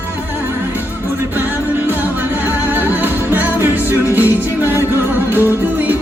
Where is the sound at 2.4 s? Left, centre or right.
Right.